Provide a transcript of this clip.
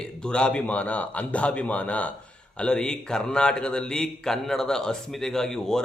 ದುರಾಭಿಮಾನ, ಅಂಧಾಭಿಮಾನ ಅಲ್ಲ ರೀ. ಕರ್ನಾಟಕದಲ್ಲಿ ಕನ್ನಡದ ಅಸ್ಮಿತೆಗಾಗಿ.